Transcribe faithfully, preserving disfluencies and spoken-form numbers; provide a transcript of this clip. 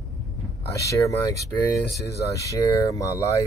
I share my experiences. I share my life.